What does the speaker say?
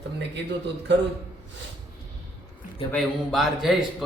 તમને કીધું તું ખરું જ કે ભાઈ હું બહાર જઈશ.